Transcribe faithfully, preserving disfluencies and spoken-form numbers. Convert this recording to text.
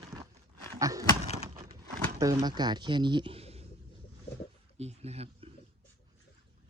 อ่ะ เติมอากาศแค่นี้ นี่นะครับ